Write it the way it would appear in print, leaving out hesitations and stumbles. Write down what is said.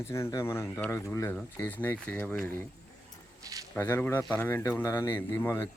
అంటే మనం ఇంతవరకు చూడలేదు, చేసినవి చేయబోయేది. ప్రజలు కూడా తన వెంటే ఉన్నారని ధీమా వ్యక్తం.